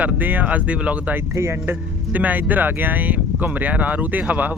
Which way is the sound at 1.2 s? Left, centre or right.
Right.